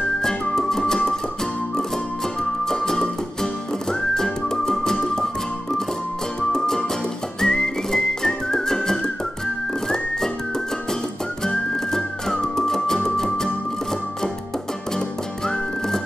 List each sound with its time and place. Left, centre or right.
0.2 s music: centre
2.6 s music: centre
3.9 s whistling: centre
6.5 s music: centre
7.3 s whistling: centre
11.4 s music: centre
15.0 s music: centre